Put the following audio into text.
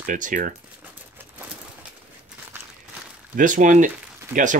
Bits here. This one got several.